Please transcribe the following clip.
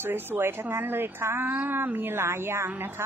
สวยๆ ทั้งนั้นเลยค่ะ มีหลายอย่างนะคะ